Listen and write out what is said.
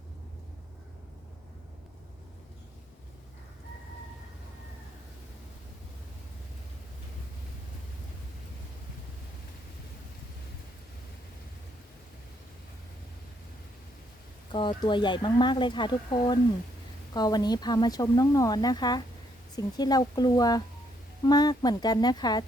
ก็ตัวใหญ่มากๆเลยค่ะทุกคน ก็วันนี้พามาชมน้องหนอนนะคะ สิ่งที่เรากลัว มากเหมือนกันนะคะ